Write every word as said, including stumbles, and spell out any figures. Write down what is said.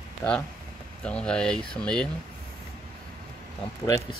Tá? Então já é isso mesmo. Então por F.